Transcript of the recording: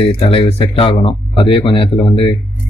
தலைவர் செட் ஆகணும். அதுவே கொஞ்ச நேரத்தில் வந்து.